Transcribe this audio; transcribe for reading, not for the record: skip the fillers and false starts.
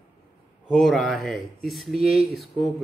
हो रहा है, इसलिए इसको।